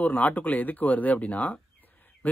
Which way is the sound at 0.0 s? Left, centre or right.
Left.